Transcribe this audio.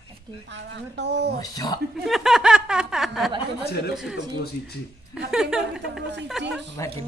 Mosok. Pak Timur Jare 71. Pak Timur 71. Mbak.